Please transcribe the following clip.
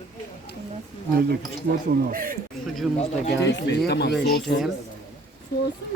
Nerede küçük varsa onu al. Sucuğumuz da geldi. Tamam, Güveçte. soğusun.